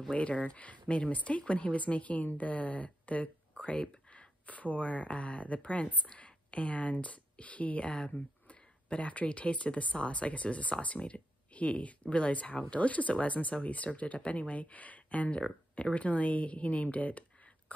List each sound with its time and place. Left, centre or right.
0.1 s speech: left